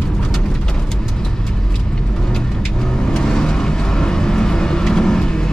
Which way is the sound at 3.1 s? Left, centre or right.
Centre.